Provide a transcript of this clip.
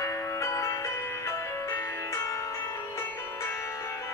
(no speech)